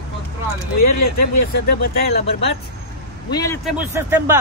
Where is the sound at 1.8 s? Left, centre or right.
Left.